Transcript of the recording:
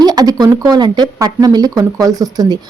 అది కొనుక్కోవాలంటే పట్నం వెళ్ళి కొనుక్కోవాల్సి వస్తుంది.